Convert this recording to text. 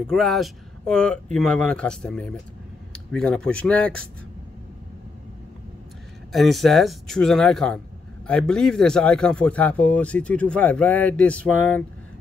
Garage, or you might want to custom name it. We're gonna push next. And it says choose an icon. I believe there's an icon for Tapo C225, right? This one.